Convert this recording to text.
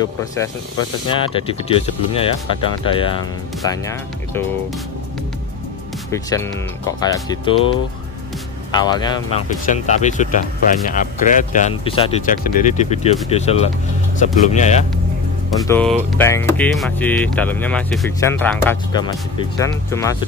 Prosesnya ada di video sebelumnya ya. Kadang ada yang tanya itu Vixion kok kayak gitu. Awalnya memang Vixion, tapi sudah banyak upgrade dan bisa dicek sendiri di video-video sebelumnya ya. Untuk tangki masih dalamnya masih Vixion, rangka juga masih Vixion, cuma